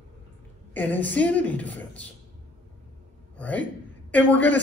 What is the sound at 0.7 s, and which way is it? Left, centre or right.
A woman's voice, centre.